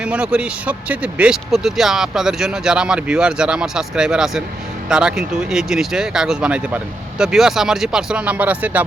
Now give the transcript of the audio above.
আমি মনে করি সবচেয়ে বেস্ট পদ্ধতি আপনাদের জন্য, যারা আমার ভিউয়ার, যারা আমার সাবস্ক্রাইবার আছেন, তারা কিন্তু এই জিনিসটা কাগজ বানাইতে পারেন। তো ভিউয়ার্স, আমার যে পার্সোনাল নাম্বার আছে।